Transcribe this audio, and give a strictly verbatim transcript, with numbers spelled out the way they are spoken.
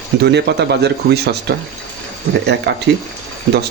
ধনিয়া পাতা বাজার খুবই সস্তা, মানে এক আঠি দশ।